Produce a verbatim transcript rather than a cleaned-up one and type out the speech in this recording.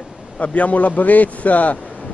Abbiamo la brezza.